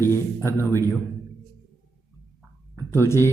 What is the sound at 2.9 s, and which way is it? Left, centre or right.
Speech, left.